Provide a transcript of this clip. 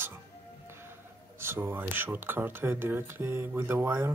So I shortcut it directly with the wire.